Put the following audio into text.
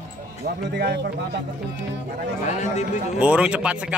23 ekor babak ketujuh. Burung cepat sekali.